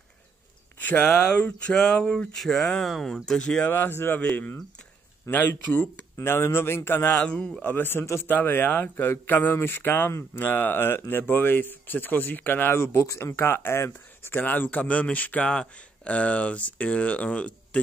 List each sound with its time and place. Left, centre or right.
0.7 s a sound: left
1.0 s speech: centre
2.3 s speech: centre
3.3 s speech: centre
3.6 s speech: left
5.5 s speech: left
7.1 s speech: left
7.6 s speech: left
12.7 s speech: left
14.4 s speech: left
15.4 s speech: centre